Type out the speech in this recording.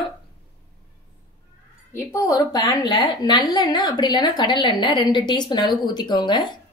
இப்போ ஒரு பேன்ல நல்லெண்ணெய் அப்படி இல்லைன்னா கடலெண்ணெய் 2 டீஸ்பூன் அளவுக்கு ஊற்றிக்கோங்க.